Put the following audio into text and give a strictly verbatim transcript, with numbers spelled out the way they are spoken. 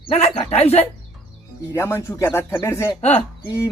ના ના, ઘટાયું છે. હીરામન શું કહેતા ખબર છે? હા. કે.